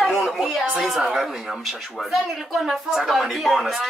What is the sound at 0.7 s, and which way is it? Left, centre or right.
Speech, centre.